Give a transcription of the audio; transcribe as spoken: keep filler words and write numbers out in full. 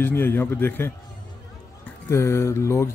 नहीं है। यहाँ पे देखें तो लोग।